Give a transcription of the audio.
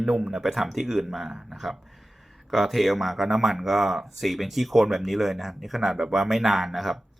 นุ่มนะไปทำที่อื่นมานะครับ ก็เทออกมาก็น้ำมันก็สีเป็นขี้โคลนแบบนี้เลยนะครับนี่ขนาดแบบว่าไม่นานนะครับ